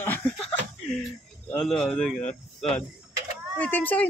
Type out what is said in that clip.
Ano, ano, ano. Uy, Tim Soy.